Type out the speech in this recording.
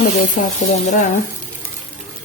ದೋಸೆ ಹಾಕೋದು ಅಂದ್ರೆ.